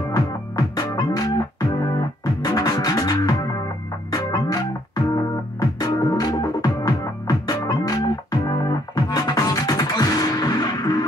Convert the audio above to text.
(no speech)